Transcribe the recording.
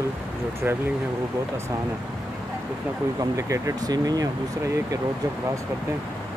जो ट्रैवलिंग है वो बहुत आसान है, इतना कोई कॉम्प्लिकेटेड सीन नहीं है। दूसरा ये कि रोड जब क्रॉस करते हैं।